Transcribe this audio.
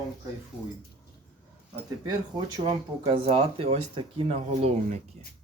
Кайфую. А тепер хочу вам показати ось такі наголовники.